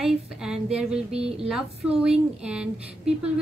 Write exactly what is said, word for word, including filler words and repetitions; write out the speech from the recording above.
And there will be love flowing and people will.